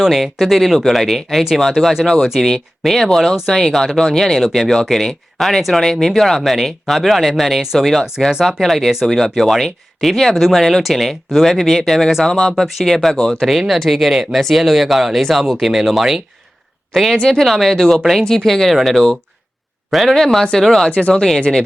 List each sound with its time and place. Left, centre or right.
0.0 s speech: centre
8.3 s speech: centre
16.9 s speech: centre